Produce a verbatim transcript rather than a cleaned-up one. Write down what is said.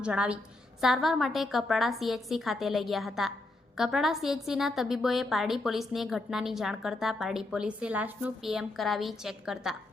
જણાવી સારવાર માટે કપરાડા સીએચસી ખાતે લઈ ગયા હતા. કપરાડા સીએચસીના તબીબોએ પારડી પોલીસને ઘટનાની જાણ કરતા પારડી પોલીસે લાશનું પીએમ કરાવી ચેક કરતા.